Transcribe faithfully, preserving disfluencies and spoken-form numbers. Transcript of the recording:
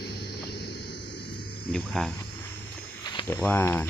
ยูคา แต่ว่า